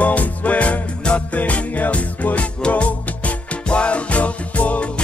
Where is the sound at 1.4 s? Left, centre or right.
Left.